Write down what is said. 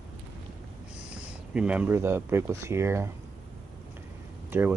Remember the brick was here. Dirt was.